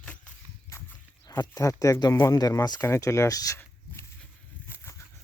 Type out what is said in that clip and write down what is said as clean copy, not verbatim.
হাঁটতে হাঁটতে একদম বন্ধের মাঝখানে চলে আসছে।